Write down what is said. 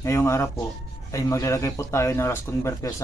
Ngayong araw po ay maglalagay po tayo ng rust converter sa